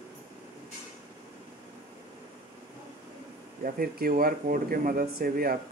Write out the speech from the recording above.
या फिर QR code के मदद से भी आप।